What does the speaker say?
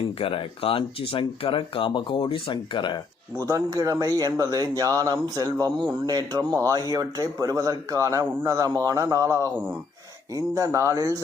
சங்கர காஞ்சி சங்கர காமகோடி சங்கர. புதன்கிழமை என்பது ஞானம், செல்வம், முன்னேற்றம் ஆகியவற்றை பெறுவதற்கான உன்னதமான நாளாகும். இந்த நாளில்.